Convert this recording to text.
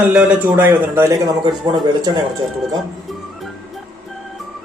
നല്ലപോലെ ചൂടായി വന്നിട്ടുണ്ട്. അതിലേക്ക് നമുക്കൊരു സ്പൂൺ വെളിച്ചെണ്ണ കുറച്ച് ചേർത്ത് കൊടുക്കാം.